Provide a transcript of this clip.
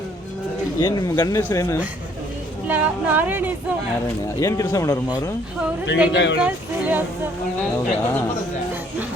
ಏನು ನಿಮ್ಮ ಗಂಡನ ಹೆಸರು ಏನು? ನಾರಾಯಣಿ ಸರ್. ನಾರಾಯಣ. ಏನು ಕೆಲಸ ಮಾಡೋರಮ್ಮ ಅವರು? ಅವರು ತೆಂಗಿನಕಾಯಿ ಸುಲಿಯೋರು ಸರ್. ಹೌದಾ?